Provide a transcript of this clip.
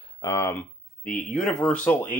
The universal